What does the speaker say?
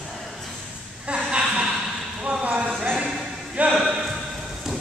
Come on, guys. Ready? Go.